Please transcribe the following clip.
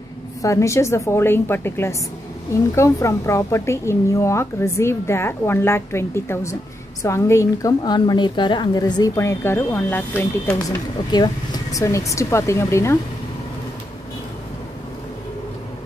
Furnishes the following particulars. Income from property in New York received there 1,20,000. So அங்கே income earn பண்ணியிருக்காரு, அங்கே receive பண்ணியிருக்காரு 1,20,000. ஓகேவா? So next பார்த்தீங்க அப்படின்னா.